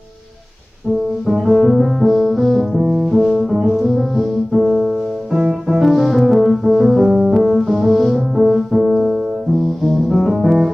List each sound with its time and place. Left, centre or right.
1.2 s music: centre
2.8 s music: centre
3.1 s music: centre
4.6 s music: centre
5.5 s piano: centre
6.6 s music: centre
8.5 s piano: centre
9.8 s music: centre